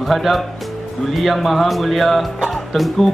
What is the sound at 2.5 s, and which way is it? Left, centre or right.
Music, centre.